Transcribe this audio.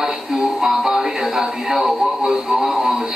Through my body as I beheld what was going on.